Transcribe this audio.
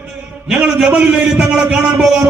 ഞങ്ങൾ ജമലുല്ലൈലി തങ്ങളെ കാണാൻ പോകാറുണ്ട്.